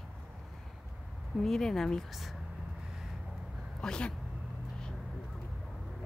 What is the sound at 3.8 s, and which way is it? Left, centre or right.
Speech, centre.